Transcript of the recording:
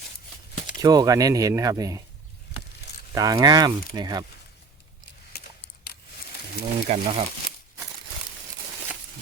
โชว์กันเห็นเห็นๆครับนี่ ตางามนี่ครับ มึงกันเนาะครับ